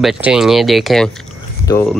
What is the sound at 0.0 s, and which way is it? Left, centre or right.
Speech, centre.